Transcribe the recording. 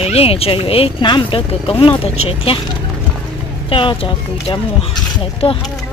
Nhưng trời ấy nắm được cái cống nó tới chế theo cho cứ cho mua lấy tua.